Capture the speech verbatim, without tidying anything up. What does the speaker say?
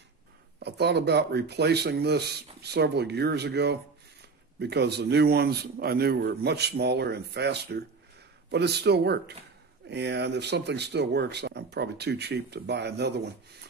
I thought about replacing this several years ago because the new ones I knew were much smaller and faster, but it still worked. And if something still works, I'm probably too cheap to buy another one.